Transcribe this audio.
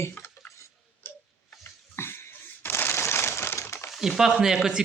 І пахне як оці.